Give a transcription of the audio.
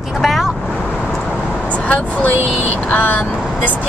About. So hopefully this